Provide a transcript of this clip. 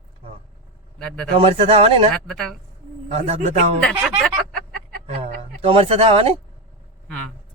હા. તો દાંત બતાવો. અમારી સાથે આવવાની ને? દાંત બતાવો. હા, દાંત બતાવો. હા, તો અમારી સાથે આવવાની. હા.